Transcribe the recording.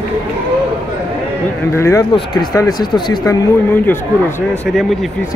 En realidad los cristales estos sí están muy muy oscuros, ¿eh? Sería muy difícil.